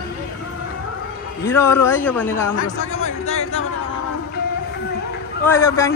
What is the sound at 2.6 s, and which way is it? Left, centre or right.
Speech, left.